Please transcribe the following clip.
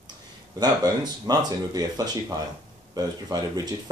Without bones, Martin would be a fleshy pile. Bones provide a rigid